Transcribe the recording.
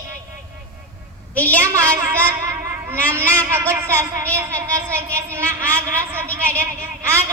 William હર્શલ નામના ખગોળશાસ્ત્રીએ 1781માં આ ગ્રહ શોધી કાઢ્યો. આ.